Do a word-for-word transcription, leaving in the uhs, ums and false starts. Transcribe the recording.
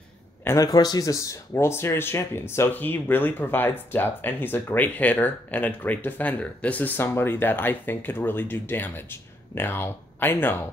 And of course, he's a World Series champion, so he really provides depth, and he's a great hitter and a great defender. This is somebody that I think could really do damage. Now, I know.